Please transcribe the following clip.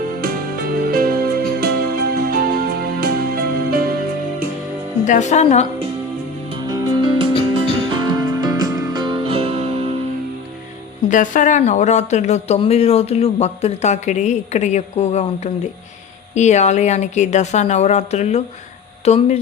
దసరా నవరాత్రుల్లో 9 రోజులు భక్తుల తాకిడి ఇక్కడ ఎక్కువగా ఉంటుంది. ఈ ఆలయానికి దసరా నవరాత్రులు 9.